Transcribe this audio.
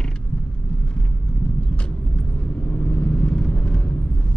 (no speech)